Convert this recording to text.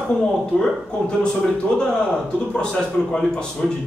Com o autor contando sobre todo o processo pelo qual ele passou de